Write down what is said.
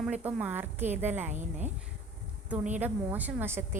നമ്മളിപ്പോൾ മാർക്ക് ചെയ്ത ലൈന് തുണിയുടെ മോശം വശത്തെ.